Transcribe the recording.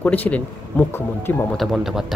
করেছিলেন মুখ্যমন্ত্রী মমতা বন্দ্যোপাধ্যায়।